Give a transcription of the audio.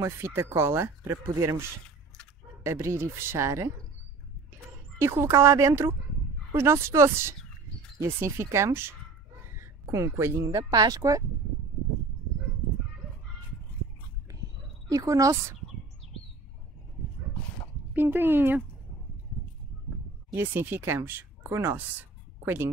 Uma fita cola para podermos abrir e fechar e colocar lá dentro os nossos doces. E assim ficamos com o coelhinho da Páscoa e com o nosso pintainho. E assim ficamos com o nosso coelhinho.